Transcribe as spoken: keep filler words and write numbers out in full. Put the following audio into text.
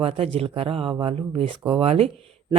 తర్వాత జీలకర్ర, ఆవాలు వేసుకోవాలి.